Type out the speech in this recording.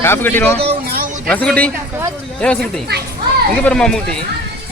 காப்பு கட்டிடுவோம். வசுக்குட்டி, ஏ வசுக்குட்டி, எங்க பாரு மாமுக்குட்டி.